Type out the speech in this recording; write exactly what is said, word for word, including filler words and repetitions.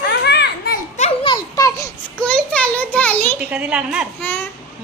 नंतर नंतर स्कूल चालू झाली. सुट्टी कधी लागणार? हा.